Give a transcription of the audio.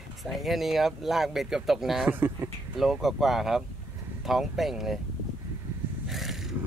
ใส่แค่นี้ครับ ลากเบ็ดเกือบตกน้ำ โลกว่าๆครับ ท้องเป่งเลย